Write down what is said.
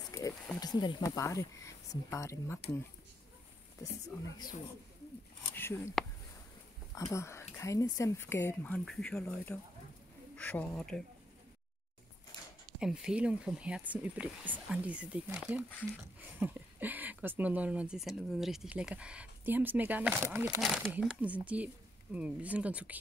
Gelb. Aber das sind ja nicht mal Bade, das sind Badematten. Das ist auch nicht so schön. Aber keine senfgelben Handtücher, leider. Schade. Empfehlung vom Herzen übrigens an diese Dinger hier. Kosten nur 99 Cent und sind richtig lecker. Die haben es mir gar nicht so angetan. Auch hier hinten sind die sind ganz okay.